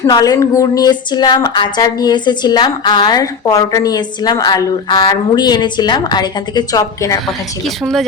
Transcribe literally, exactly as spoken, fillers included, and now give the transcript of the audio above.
নলেন গুড় নিয়ে এসেছিলাম, আচার নিয়ে এসেছিলাম, আর পরোটা নিয়ে এসেছিলাম আলুর, আর মুড়ি এনেছিলাম, আর এখান থেকে চপ কেনার কথা ছিল। কি সুন্দর।